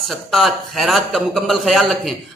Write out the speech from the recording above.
सदक़ात, खैरात का मुकम्मल ख्याल रखें।